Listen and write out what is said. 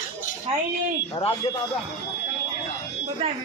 है नहीं। रात के।